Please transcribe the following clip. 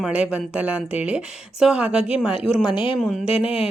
ಮಳೆ ಬಂತಲ್ಲ ಅಂತೇಳಿ. ಸೊ ಹಾಗಾಗಿ ಇವ್ರ ಮನೆ ಮುಂದೆನೇ.